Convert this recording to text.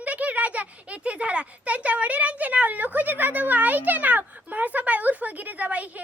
सिंदखेड राजा येथे झाला. त्यांच्या वडिलांचे नाव लखुजी जाधव व आईचे नाव म्हाळसाबाई उर्फ गिरिजाबाई हे.